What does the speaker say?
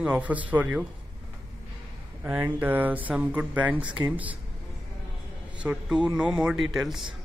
Offers for you and some good bank schemes. So to know more details,